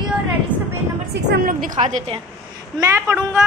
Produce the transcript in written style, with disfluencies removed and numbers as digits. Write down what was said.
और रेडी से page number 6 हम लोग दिखा देते हैं। मैं पढ़ूंगा।